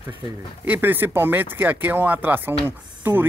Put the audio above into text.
E principalmente que aqui é uma atração turística.